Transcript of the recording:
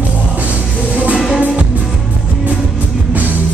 (no speech)